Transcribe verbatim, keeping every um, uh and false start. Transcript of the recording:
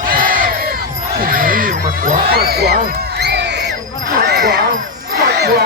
หมัดขวาหมัดขวา หมัดขวาหมัดขวา